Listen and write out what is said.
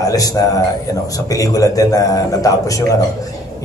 Alis na, sa pelikula din na natapos yung ano,